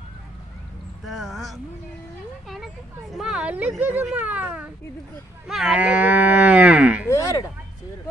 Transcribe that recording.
அழுகுதுமா.